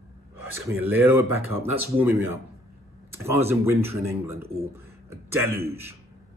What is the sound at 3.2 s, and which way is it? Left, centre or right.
Speech, centre.